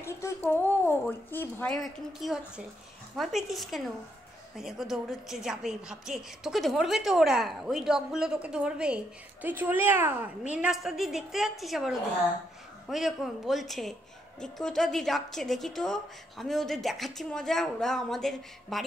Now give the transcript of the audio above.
কি তুই কই, কি ভয়, এখন কি হচ্ছে, ভয় পেয়েছিস কেন? ওই দেখো দৌড়চ্ছে, যাবে ভাবছে তোকে ধরবে তো ওরা, ওই ডগগুলো তোকে ধরবে, তুই চলে আয়। মেন রাস্তা দিয়ে দেখতে যাচ্ছিস আবার ওদের। ওই দেখো বলছে যে কোথা দিয়ে ডাকছে, দেখি তো আমি ওদের দেখাচ্ছি মজা, ওরা আমাদের বাড়ি।